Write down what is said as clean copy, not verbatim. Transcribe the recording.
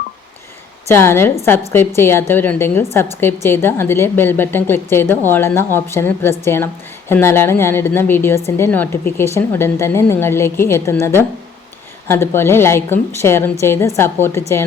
Channel subscribe ചെയ്യാത്തവരുണ്ടെങ്കിൽ subscribe ചെയ്ത് അതിലെ bell button click ചെയ്ത് ഓൾ എന്ന ഓപ്ഷനിൽ പ്രസ് ചെയ്യണം. എന്നാലാണ് ഞാനിടുന്ന വീഡിയോസിന്റെ നോട്ടിഫിക്കേഷൻ ഉടൻ തന്നെ നിങ്ങളിലേക്ക് എത്തുന്നത്. അതുപോലെ ലൈക്കും ഷെയറും ചെയ്ത് സപ്പോർട്ട് ചെയ്യണം.